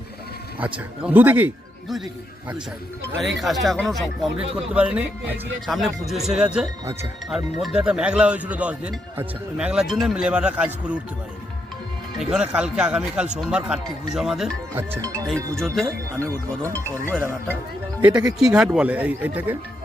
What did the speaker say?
আচ্ছা, দুদিকেই? দুই দিকে। আচ্ছা। এবার এই কাজটা এখনো সব কমপ্লিট করতে পারিনি, সামনে পুজো এসে গেছে। আর মধ্যে একটা মেঘলা হয়েছিল 10 দিন। ওই মেঘলার জন্য লেবাররা কাজ করে উঠতে পারেনি। এখানে কালকে, আগামীকাল সোমবার কার্তিক পুজো আমাদের। এই পুজোতে আমি উদ্বোধন করবো এরকম একটা। এটাকে কি ঘাট বলে এটাকে?